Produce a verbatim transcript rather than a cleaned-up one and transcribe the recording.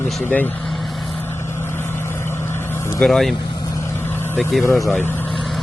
Сьогоднішній день збираємо такий врожай.